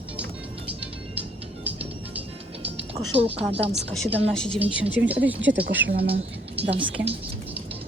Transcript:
Koszulka damska 17,99. Ale gdzie te koszule mam damskie?